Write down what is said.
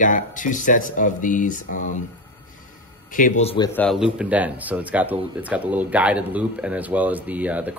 Got two sets of these cables with loop and end. So it's got the little guided loop, and as well as the